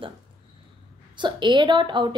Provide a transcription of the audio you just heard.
So A dot out.